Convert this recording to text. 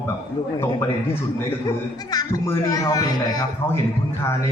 แบบตรงประเด็นที่สุดเลยก็คือ ทุกมื้อนี้เฮาเป็นจั่งใดครับเฮาเห็นคุณค่าใน